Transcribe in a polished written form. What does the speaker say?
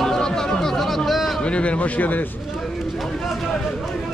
Buyurun efendim, hoş geldiniz.